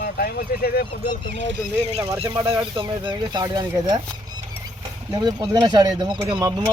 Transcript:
Time వచ్చేసి అయితే పొద్దున 9 అవుతుంది. నిన్న వర్షం పడ్డా కాబట్టి 9 అవుతుంది స్టార్ట్ కానీ అయితే, లేకపోతే పొద్దుగానే స్టార్ట్ చేద్దాము. కొంచెం మబ్బు.